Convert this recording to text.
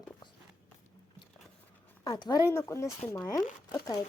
А тваринок у нас немає. Окей.